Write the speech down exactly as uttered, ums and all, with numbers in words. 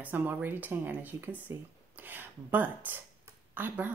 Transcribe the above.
Yes, I'm already tan, as you can see, but I burn.